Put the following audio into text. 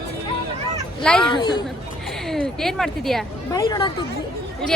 ಲೈ, ಏನ್ ಮಾಡ್ತಿದ್ಯಾ? ಬಳಿ ನೋಡತ್ತಿದ್ವಿ.